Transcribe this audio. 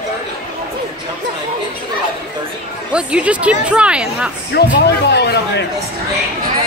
Well, you just keep trying, huh? You're volleyball up there.